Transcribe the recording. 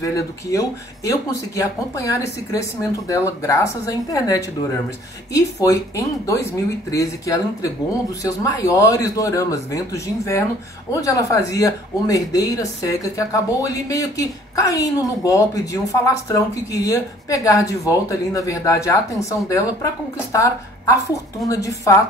Velha do que eu consegui acompanhar esse crescimento dela graças à internet, doramers. E foi em 2013 que ela entregou um dos seus maiores doramas, Ventos de Inverno, onde ela fazia uma herdeira cega que acabou ali meio que caindo no golpe de um falastrão que queria pegar de volta ali, na verdade, a atenção dela para conquistar a fortuna de fato.